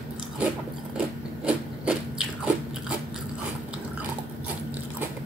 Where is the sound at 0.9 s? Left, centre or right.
Centre.